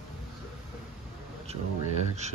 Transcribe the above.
Joe reaction.